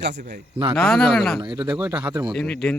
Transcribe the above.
কাছে ভাই। না না না, কাছে যাওয়া যাবে না। এটা দেখো, এটা হাতের মতো। এমনি।